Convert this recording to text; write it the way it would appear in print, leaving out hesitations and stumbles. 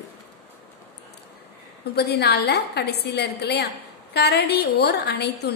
34ல கடைசியில இருக்கு இல்லையா? கரடி ஓர் அணைத்துணை.